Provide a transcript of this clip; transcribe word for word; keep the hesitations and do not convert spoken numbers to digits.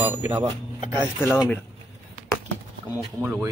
Graba acá de este lado, mira. Aquí, cómo, cómo lo voy.